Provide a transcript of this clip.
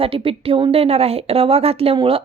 साठी पीठ ठेवून देणार आहे. रवा घातल्यामुळं.